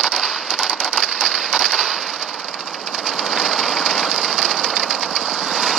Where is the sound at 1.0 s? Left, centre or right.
Right.